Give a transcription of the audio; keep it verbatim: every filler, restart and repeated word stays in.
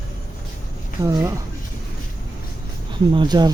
মাজার।